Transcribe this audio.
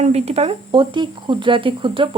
বৃদ্ধি পাবে? অতি ক্ষুদ্রাতি ক্ষুদ্র।